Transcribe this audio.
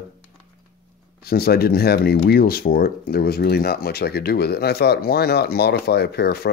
Since I didn't have any wheels for it, there was really not much I could do with it. And I thought, why not modify a pair of front